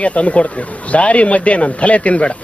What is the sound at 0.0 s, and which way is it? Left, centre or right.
Speech, left.